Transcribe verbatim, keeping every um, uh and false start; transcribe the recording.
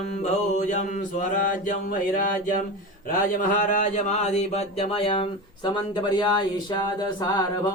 भौजं स्वराज्यं वैराज्यं राजमहाराजमाधिपत्यमयं समन्तपर्यायिषाद सार्वभौम.